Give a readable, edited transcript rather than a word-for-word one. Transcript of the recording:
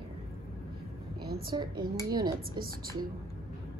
Answer in units is 2.